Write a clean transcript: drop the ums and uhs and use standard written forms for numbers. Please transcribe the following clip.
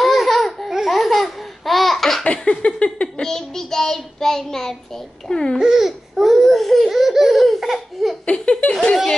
Maybe I bite my finger.